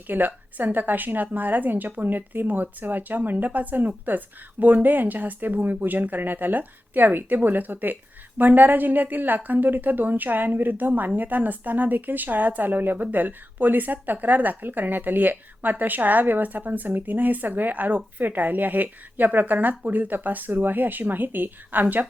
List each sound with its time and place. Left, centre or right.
0.1 s a woman's voice: right